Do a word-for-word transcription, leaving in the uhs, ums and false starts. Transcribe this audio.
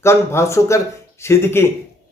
কারণ ভারত সরকার সেদিকে।